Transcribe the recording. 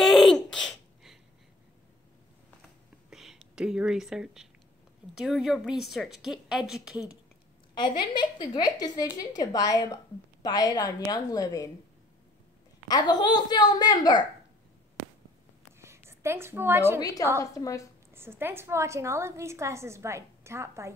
Think. Do your research. Do your research. Get educated. And then make the great decision to buy it on Young Living. As a wholesale member. So thanks for watching. No retail customers. So thanks for watching all of these classes taught by